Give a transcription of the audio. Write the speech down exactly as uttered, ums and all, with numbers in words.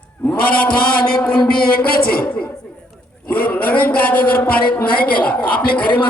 मराठा आणि कुणबी एकच आहे. हे नवीन कायदा जर पारित नाही केला, आपली खरी.